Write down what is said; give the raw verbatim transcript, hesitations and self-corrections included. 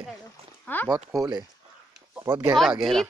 हाँ? बहुत खोल है, बहुत गहरा गहरा।